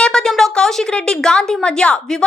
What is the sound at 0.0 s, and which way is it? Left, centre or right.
A woman's voice, centre.